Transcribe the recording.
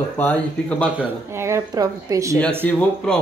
Faz e fica bacana. É, agora prova o peixe. E aqui vou provar.